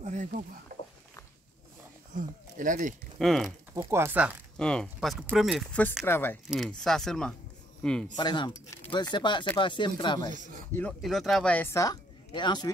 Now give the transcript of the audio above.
Il a dit, pourquoi ça? Parce que premier, first travail, ça seulement. Par exemple, c'est pas same travail. Ils ont travaillé ça et ensuite.